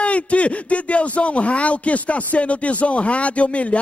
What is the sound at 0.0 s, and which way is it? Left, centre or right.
Speech, left.